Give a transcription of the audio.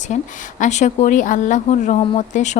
আশা করি আল্লাহর রহমতে।